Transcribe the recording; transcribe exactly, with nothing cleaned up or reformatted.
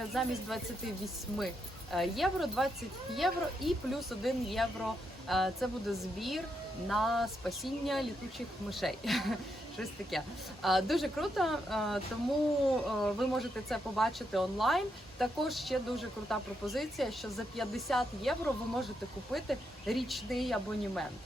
Замість двадцяти восьми євро, двадцять євро і плюс один євро. Е, Це буде збір на спасіння літучих мишей. Щось таке. Е, Дуже круто, е, тому е, ви можете це побачити онлайн. Також ще дуже крута пропозиція, що за п'ятдесят євро ви можете купити річний абонімент.